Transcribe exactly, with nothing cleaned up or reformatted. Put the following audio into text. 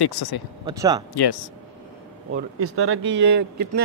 Six से। अच्छा, yes. और इस तरह की ये कितने?